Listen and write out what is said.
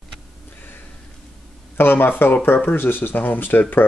Hello, my fellow preppers. This is the Homestead Prepper.